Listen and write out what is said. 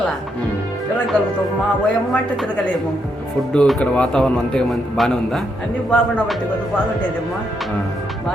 తిరగలుగుతాం. మా ఓయమ్మంటే తిరగలేము. ఫుడ్ ఇక్కడ వాతావరణం అంతే బాగానే ఉందా? అన్నీ బాగుండబట్టి కొంచెం బాగుండేదమ్మా.